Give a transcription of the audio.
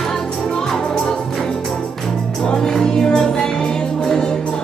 Tomorrow I'll scream. Wanna hear a band with a